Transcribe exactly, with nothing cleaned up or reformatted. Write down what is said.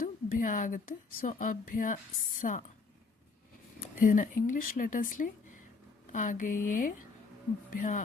ಭ್ಯ ಆಗುತ್ತೆ. ಸೊ ಅಭ್ಯಾಸ. ಇದನ್ನು ಇಂಗ್ಲೀಷ್ ಲೆಟರ್ಸ್ಲಿ ಹಾಗೆಯೇ ಭ್ಯ.